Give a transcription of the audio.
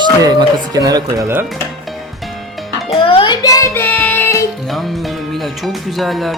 İşte makası kenara koyalım. Dur bebek. İnanmıyorum Mila, çok güzeller.